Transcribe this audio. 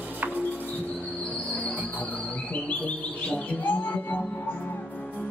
Away from the shadows of the night.